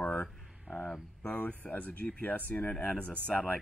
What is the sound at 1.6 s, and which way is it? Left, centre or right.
Speech, left.